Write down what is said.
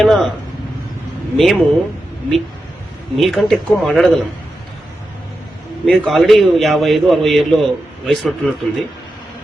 మేము మీకంటే ఎక్కువ మాట్లాడగలం. మీకు ఆల్రెడీ 55-60 ఏళ్ళు వయసు ఉన్నట్టున్నట్టుంది.